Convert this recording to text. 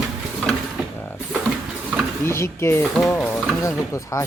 자, 20개에서 생산속도